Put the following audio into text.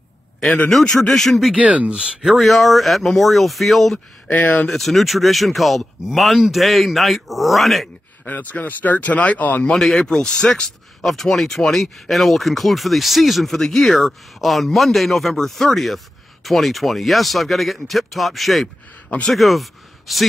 And a new tradition begins. Here we are at Memorial Field, and it's a new tradition called Monday Night Running. And it's going to start tonight on Monday, April 6th of 2020, and it will conclude for the season, for the year, on Monday, November 30th, 2020. Yes, I've got to get in tip-top shape. I'm sick of